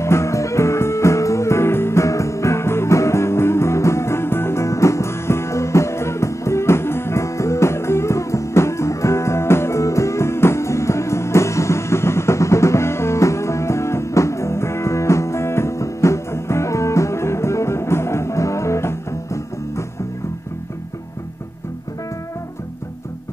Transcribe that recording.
(no speech)